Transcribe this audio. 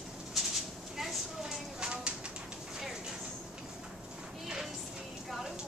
Next, we're learning about Ares. He is the god of